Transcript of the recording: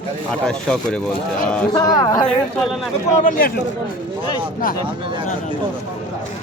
2800 করে বলছে। আচ্ছা।